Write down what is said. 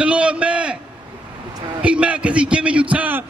The Lord mad. He mad because he giving you time.